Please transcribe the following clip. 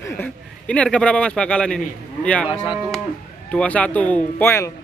Ini harga berapa Mas bakalan ini? Ya. 21. 21 poel.